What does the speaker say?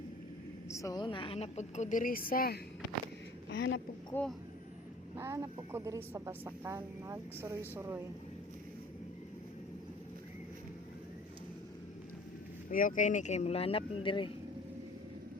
So, naana pod ko diri sa. Naana pod ko. Naana pod ko diri sa Basakan, nagsuroy-suroy. Uyaw kay ni kay mulanap ni diri.